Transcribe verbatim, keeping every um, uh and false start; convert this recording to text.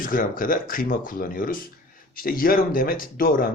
gram kadar kıyma kullanıyoruz. İşte yarım demet doğranmış.